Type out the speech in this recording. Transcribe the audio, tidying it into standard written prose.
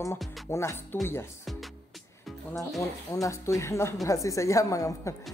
Unas tuyas. Unas tuyas, no, así se llaman, amor.